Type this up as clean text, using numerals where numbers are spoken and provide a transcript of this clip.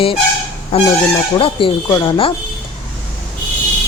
ಅನ್ನೋದನ್ನು ಕೂಡ ತಿಳ್ಕೊಳ್ಳೋಣ.